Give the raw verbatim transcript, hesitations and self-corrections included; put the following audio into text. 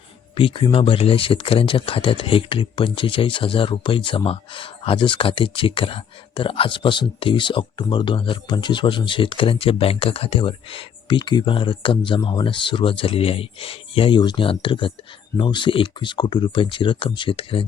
पीक विमा भरलेल्या शेतकऱ्यांच्या खात्यात हेक्टरी पंचेचाळीस हजार रुपये जमा, आजच खाते चेक करा. तर आजपासून तेवीस ऑक्टोबर दोन हजार पंचवीसपासून शेतकऱ्यांच्या बँक खात्यावर पीक विमा रक्कम जमा होण्यास सुरुवात झालेली आहे. या योजनेअंतर्गत नऊशे एकवीस कोटी रुपयांची रक्कम शेतकऱ्यांच्या.